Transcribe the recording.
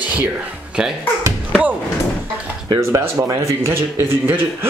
Here, okay? Whoa! Here's a basketball, man, if you can catch it, if you can catch it.